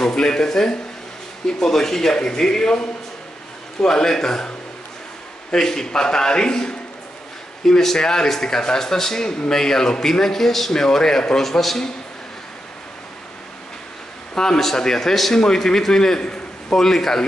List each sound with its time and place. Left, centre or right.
0.2 s a man's voice: centre
7.8 s a man's voice: centre
14.3 s a man's voice: centre
16.7 s a man's voice: centre